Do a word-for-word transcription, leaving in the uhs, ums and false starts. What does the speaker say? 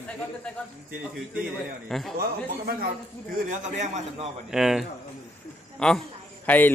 ที่ถือตี้เลยเนี่ยนี่ว่าผมก็มันเขาถือเหลืองกับแดงมาสำนอกบัดนี้ เออ เอาใคร